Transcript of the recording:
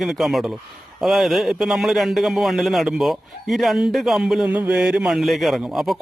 നിൽക്കാൻ പാടുള്ളൂ. അതായത് ഇപ്പം നമ്മൾ രണ്ട് കമ്പ് മണ്ണിൽ നടുമ്പോൾ ഈ രണ്ട് കമ്പിൽ നിന്നും വേര് മണ്ണിലേക്ക് ഇറങ്ങും. അപ്പോൾ